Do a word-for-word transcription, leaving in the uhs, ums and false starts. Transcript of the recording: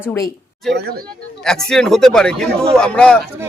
জুড়েই। অ্যাক্সিডেন্ট হতে পারে, কিন্তু আমরা।